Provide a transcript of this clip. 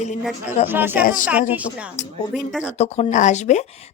সিলিন্ডারটা মানে গ্যাসটা ওভেনটা যতক্ষণ না আসবে।